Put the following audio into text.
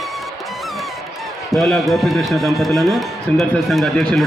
పోలా గోపికృష్ణ దంపతులను సుందర్ సత్సంగ అధ్యక్షులు.